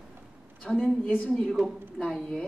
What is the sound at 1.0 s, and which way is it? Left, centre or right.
Speech, left.